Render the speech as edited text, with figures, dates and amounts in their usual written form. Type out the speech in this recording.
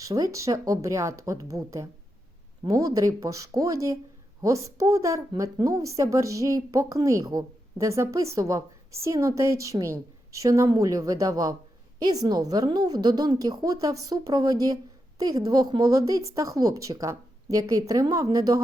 Швидше обряд отбути. Мудрий по шкоді, господар метнувся боржій по книгу, де записував сіно та ячмінь, що на мулі видавав, і знов вернув до Дон Кіхота в супроводі тих двох молодиць та хлопчика, який тримав.